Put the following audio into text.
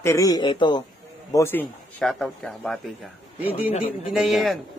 Battery, eto. Bossing, shoutout ka, bati ka. Hindi na yan.